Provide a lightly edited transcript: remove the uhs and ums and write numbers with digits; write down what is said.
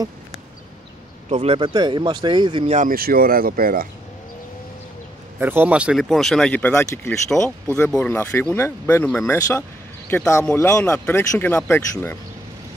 Το βλέπετε, είμαστε ήδη μια μισή ώρα εδώ πέρα. Ερχόμαστε λοιπόν σε ένα γηπεδάκι κλειστό που δεν μπορούν να φύγουνε, μπαίνουμε μέσα και τα αμολάω να τρέξουν και να παίξουνε.